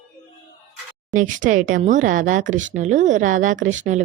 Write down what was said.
Next item రాధాకృష్ణులు. రాధాకృష్ణులు.